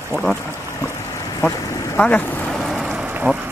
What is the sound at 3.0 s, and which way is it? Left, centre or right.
Vehicle, right.